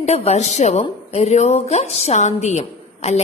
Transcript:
വർഷവും രോഗശാന്തിയും.